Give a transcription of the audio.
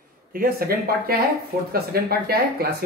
ठीक है, second part क्या है, फोर्थ का सेकंड पार्ट क्या है, क्लासिफिकेशन।